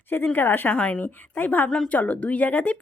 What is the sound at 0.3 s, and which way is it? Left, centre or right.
Speech, left.